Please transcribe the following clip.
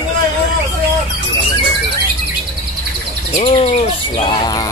Terus lah.